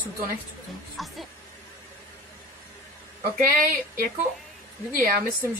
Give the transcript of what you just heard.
To nechci, to nechci. Asi OK, jako, lidi, já myslím,